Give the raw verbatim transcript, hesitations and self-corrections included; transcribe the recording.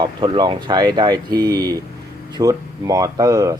ทดลองใช้ได้ที่ชุดมอเตอร์